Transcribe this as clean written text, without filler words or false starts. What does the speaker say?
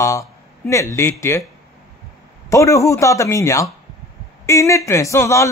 241 ဗုဒ္ဓဟူသားသမီးများ ဤနှစ်တွင်စွန့်စား